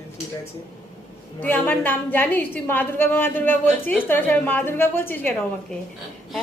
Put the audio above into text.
ঠিক আছে। তুই আমার নাম জানিস? তুই মা দুর্গা মা দুর্গা বলছিস, তোরা সবাই মা দুর্গা বলছিস কেন আমাকে?